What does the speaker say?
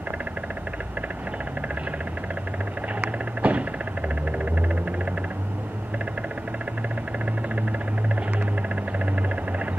(no speech)